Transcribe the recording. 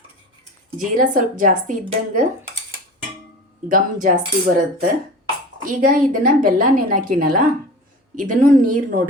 ಜೀರಾ ಸ್ವಲ್ಪ ಜಾಸ್ತಿ ಇದ್ದಂಗೆ ಗಮ್ ಜಾಸ್ತಿ ಬರುತ್ತೆ. ಈಗ ಇದನ್ನು ಬೆಲ್ಲ ನೆನಾಕಿನಲ್ಲ, ಇದನ್ನು ನೀರು ನೋಡ್ರಿ.